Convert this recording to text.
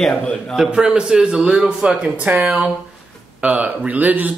Yeah, but the premise is a little fucking town, religious.